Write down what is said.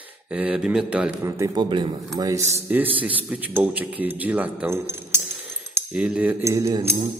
É bimetálico, não tem problema. Mas esse split bolt aqui de latão, ele é muito.